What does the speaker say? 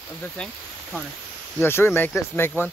Of the thing? Connor. Yo, should we make this? Make one?